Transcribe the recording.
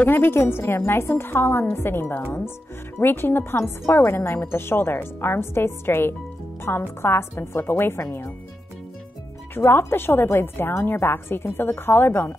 We're going to begin sitting up nice and tall on the sitting bones, reaching the palms forward in line with the shoulders. Arms stay straight, palms clasp and flip away from you. Drop the shoulder blades down your back so you can feel the collarbone.